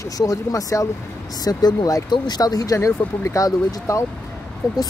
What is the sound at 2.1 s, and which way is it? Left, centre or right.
Speech, left.